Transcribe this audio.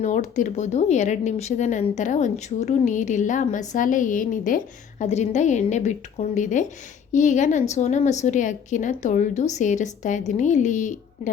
ನೋಡ್ತಿರ್ಬೋದು, 2 ನಿಮಿಷದ ನಂತರ ಒಂಚೂರು ನೀರಿಲ್ಲ, ಮಸಾಲೆ ಏನಿದೆ ಅದರಿಂದ ಎಣ್ಣೆ ಬಿಟ್ಕೊಂಡಿದೆ. ಈಗ ನಾನು ಸೋನಾ ಮಸೂರಿ ಅಕ್ಕಿನ ತೊಳೆದು ಸೇರಿಸ್ತಾ ಇದ್ದೀನಿ. ಇಲ್ಲಿ.